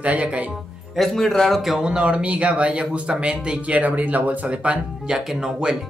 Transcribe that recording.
Te haya caído. Es muy raro que una hormiga vaya justamente y quiera abrir la bolsa de pan, ya que no huele.